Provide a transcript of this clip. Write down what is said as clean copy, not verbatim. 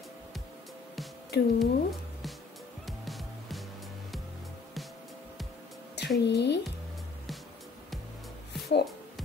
2, 3, 4.